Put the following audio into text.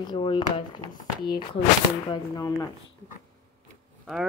Where you guys can see it close so you guys know I'm not.